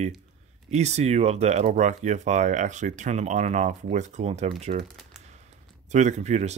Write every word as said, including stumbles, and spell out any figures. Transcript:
E C U of the Edelbrock E F I actually turn them on and off with coolant temperature through the computer system.